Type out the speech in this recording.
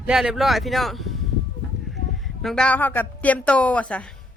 แล้วเรียบร้อยพี่น้อง น้องดาวเขาก็เตรียมโตว่ะซะ